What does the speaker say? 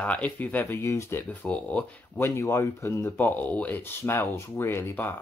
If you've ever used it before, when you open the bottle, it smells really bad.